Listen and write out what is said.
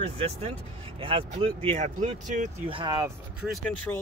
Resistant. You have Bluetooth, you have cruise control.